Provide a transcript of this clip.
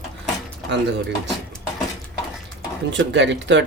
అందు గురించి కొంచెం గరిటతో.